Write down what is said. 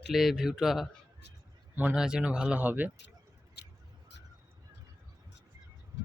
ভিউটা মনে হয় যেন ভালো হবে।